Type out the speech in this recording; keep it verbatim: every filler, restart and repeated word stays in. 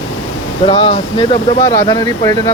तर हा हसणे धबधबा राधानगरी पर्यटनात.